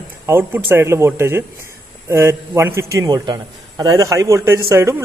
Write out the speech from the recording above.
Output സൈഡിലെ voltage 115 volt ആണ്. അതായത് ഹൈ വോൾട്ടേജ് സൈഡും.